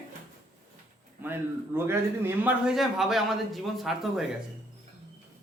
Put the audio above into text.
মানে লোকেরা যদি মেম্বার হয়ে যায়, ভাবে আমাদের জীবন সার্থক হয়ে গেছে।